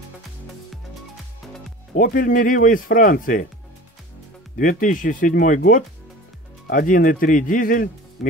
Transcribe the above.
Opel Meriva из Франции. 2007 год, 1.3 дизель,